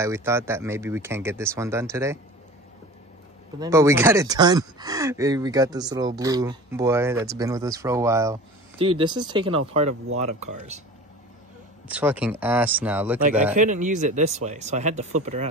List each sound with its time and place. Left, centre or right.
0.0 s speech: centre
3.5 s speech: centre
11.9 s speech: centre
13.6 s speech: centre